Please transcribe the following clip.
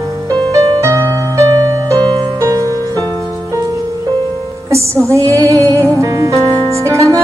Le sourire, c'est comme